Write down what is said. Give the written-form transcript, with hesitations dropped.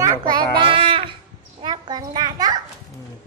Quả táo. Đó. Ừ.